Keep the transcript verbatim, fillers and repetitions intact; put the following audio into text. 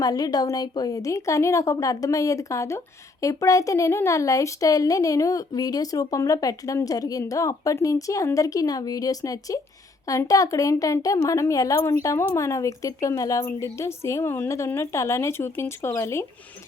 మళ్ళీ డౌన్ అయిపోయేది. కానీ నాకు అప్పుడు అర్థమయ్యేది కాదు. ఎప్పుడైతే నేను నా లైఫ్ స్టైల్ని నేను వీడియోస్ రూపంలో పెట్టడం జరిగిందో అప్పటి నుంచి అందరికీ నా వీడియోస్ నచ్చి, అంటే అక్కడ ఏంటంటే మనం ఎలా ఉంటామో మన వ్యక్తిత్వం ఎలా ఉండిద్దో సేమ్ ఉన్నది ఉన్నట్టు అలానే చూపించుకోవాలి.